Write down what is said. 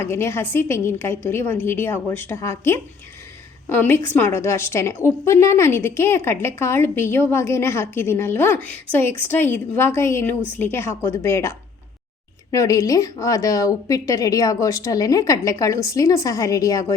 ಹಾಗೆಯೇ ಹಸಿ ತೆಂಗಿನಕಾಯಿ ತುರಿ ಒಂದು ಹಿಡಿ ಆಗುವಷ್ಟು ಹಾಕಿ ಮಿಕ್ಸ್ ಮಾಡೋದು ಅಷ್ಟೇ. ಉಪ್ಪನ್ನು ನಾನು ಇದಕ್ಕೆ ಕಡಲೆಕಾಳು ಬೇಯೋವಾಗೇ ಹಾಕಿದ್ದೀನಲ್ವ, ಸೊ ಎಕ್ಸ್ಟ್ರಾ ಇವಾಗ ಏನು ಉಸ್ಲಿಗೆ ಹಾಕೋದು ಬೇಡ. ನೋಡಿ, ಇಲ್ಲಿ ಅದು ಉಪ್ಪಿಟ್ಟು ರೆಡಿ ಆಗೋ ಅಷ್ಟರಲ್ಲೇ ಕಡಲೆಕಾಳು ಉಸ್ಲಿನೂ ಸಹ ರೆಡಿ.